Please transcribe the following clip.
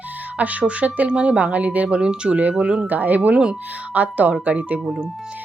আর সর্ষের তেল মানে বাঙালিদের বলুন, চুলে বলুন, গায়ে বলুন আর তরকারিতে বলুন।